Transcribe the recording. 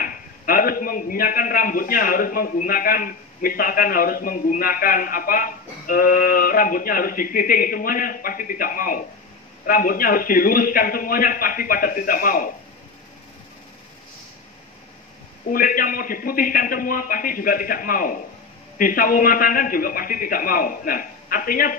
Harus menggunakan rambutnya, harus menggunakan, misalkan harus menggunakan apa, rambutnya harus dikeriting semuanya, pasti tidak mau. Rambutnya harus diluruskan semuanya, pasti pada tidak mau. Kulitnya mau diputihkan semua, pasti juga tidak mau. Disawo matangkan juga pasti tidak mau. Nah, artinya.